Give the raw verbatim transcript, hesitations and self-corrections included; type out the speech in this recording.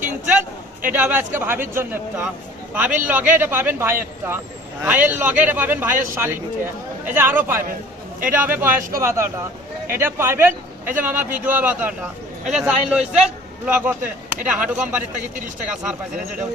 কিনছেন, এটা হবে আজকে ভাবির জন্য একটা, ভাবির লগে এটা পাবেন ভাইয়েরটা, ভাইয়ের লগে এটা পাবেন ভাইয়ের শালিরটা, এই যে আরো পাবেন। এটা হবে বয়স্ক ভাতাটা, এটা পাবেন এই যে মামা বিধবা ভাতাটা, এই যে যাই লইছেন লগতে এটা হাঁটু কোম্পানির থেকে তিরিশ টাকা ছাড় পাইছেন। এই যে এটা।